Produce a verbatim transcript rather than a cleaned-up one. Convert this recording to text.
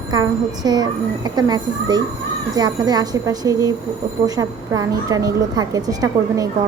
কারণ হচ্ছে একটা মেসেজ দেই যে আপনাদের আশেপাশে যে পোষা প্রাণী টাণী এগুলো থাকে, চেষ্টা করবেন এই গরম।